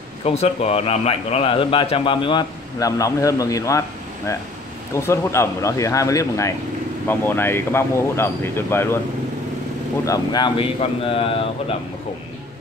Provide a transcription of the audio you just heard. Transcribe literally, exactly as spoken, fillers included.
Công suất của làm lạnh của nó là hơn ba trăm ba mươi oát, làm nóng thì hơn một nghìn oát. Đấy. Công suất hút ẩm của nó thì hai mươi lít một ngày. Vào mùa này các bác mua hút ẩm thì tuyệt vời luôn. Hút ẩm ngang với con hút ẩm khủng.